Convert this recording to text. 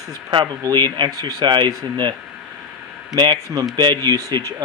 This is probably an exercise in the maximum bed usage.